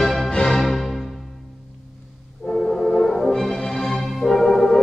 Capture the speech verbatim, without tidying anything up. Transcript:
(no speech)